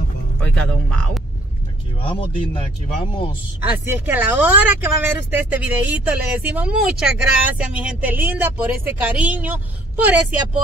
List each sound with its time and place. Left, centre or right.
0.4 s speech: centre
2.0 s speech: left
3.9 s speech: centre